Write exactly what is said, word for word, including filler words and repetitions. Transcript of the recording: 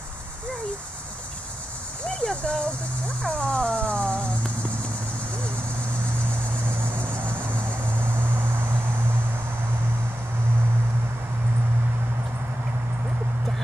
Where are you? There you go. Good girl. Good.